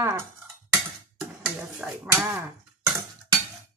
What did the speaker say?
าก อย่าใส่มาก